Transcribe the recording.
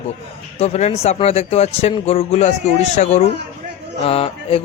তো ফ্রেন্ডস, আপনারা দেখতে পাচ্ছেন গরুগুলো আজকে উড়িষ্যা গরু।